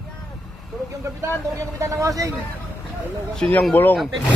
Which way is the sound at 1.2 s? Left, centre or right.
Right.